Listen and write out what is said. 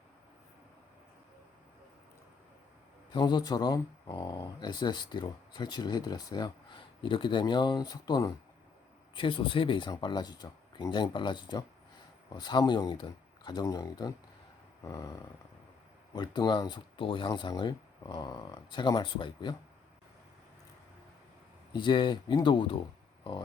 평소처럼 SSD로 설치를 해드렸어요. 이렇게 되면 속도는 최소 3배 이상 빨라지죠. 굉장히 빨라지죠. 사무용이든 가정용이든 월등한 속도 향상을 체감할 수가 있고요. 이제 윈도우도